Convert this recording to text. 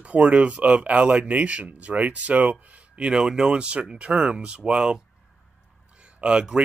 Supportive of allied nations, right? So, you know, in no uncertain terms, while Great